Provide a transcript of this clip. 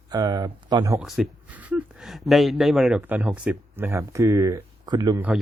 ตอน 60 ได้มรดกตอน 60 นะครับ คือคุณลุงเขา